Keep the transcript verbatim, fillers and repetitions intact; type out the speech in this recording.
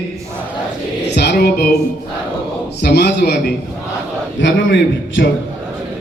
सार्वभौम, समाजवादी, धर्मनिरपेक्ष.